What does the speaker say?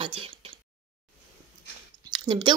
نبداو.